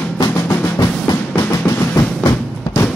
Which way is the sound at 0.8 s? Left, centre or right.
Left.